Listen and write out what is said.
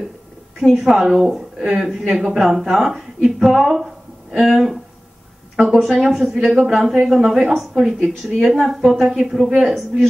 Kniefalu Willy'ego Brandta i po ogłoszeniu przez Willy'ego Brandta jego nowej Ostpolitik, czyli jednak po takiej próbie zbliżenia.